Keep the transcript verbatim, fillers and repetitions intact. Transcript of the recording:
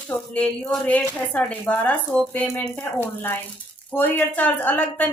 ले लियो। रेट है साढ़े बारह सौ, पेमेंट है online, courier charge अलग।